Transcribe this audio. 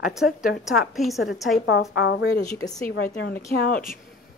I took the top piece of the tape off already, as you can see right there on the couch.